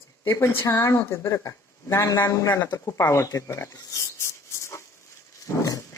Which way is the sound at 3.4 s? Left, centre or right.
Left.